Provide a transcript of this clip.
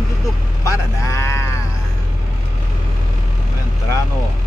Do Paraná. Vamos entrar no